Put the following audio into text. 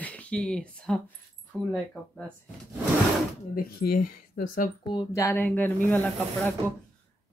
देखिए सब फूल है कपड़ा से, ये देखिए। तो सबको जा रहे हैं गर्मी वाला कपड़ा को।